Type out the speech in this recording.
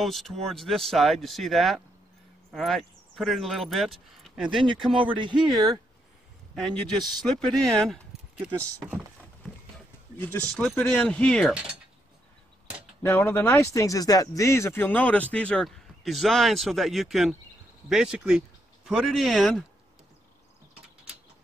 Goes towards this side, you see that? All right, put it in a little bit, and then you come over to here and you just slip it in. Get this, you just slip it in here. Now, one of the nice things is that these, if you'll notice, these are designed so that you can basically put it in.